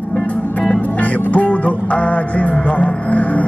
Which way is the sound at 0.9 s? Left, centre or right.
Left.